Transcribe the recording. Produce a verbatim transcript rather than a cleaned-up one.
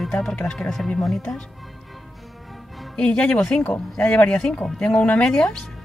Y tal, porque las quiero hacer bien bonitas. Y ya llevo cinco, ya llevaría cinco. Tengo una a medias.